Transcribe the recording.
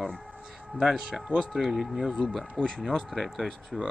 Дальше, острые ли у нее зубы? Очень острые, то есть